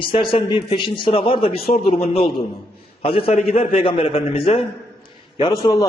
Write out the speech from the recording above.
İstersen bir peşin sıra var da bir sor durumun ne olduğunu. Hazreti Ali gider Peygamber Efendimiz'e. Ya Resulallah.